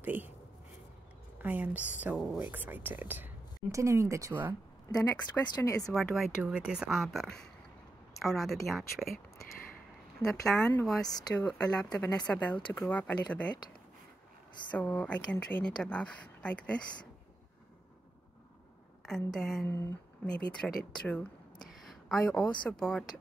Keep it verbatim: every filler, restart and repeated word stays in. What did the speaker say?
I am so excited. Continuing the tour. The next question is, what do I do with this arbor, or rather the archway? The plan was to allow the Vanessa Bell to grow up a little bit so I can train it above like this and then maybe thread it through. I also bought